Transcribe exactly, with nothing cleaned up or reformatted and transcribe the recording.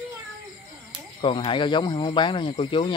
Còn hại rau giống không có bán đâu nha cô chú nha.